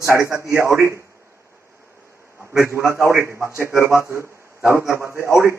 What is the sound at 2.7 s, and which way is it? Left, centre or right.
A man's voice, right.